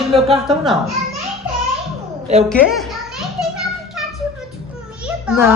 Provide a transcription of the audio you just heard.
No meu cartão, não. Eu nem tenho. É o quê? Eu nem tenho aplicativo de comida.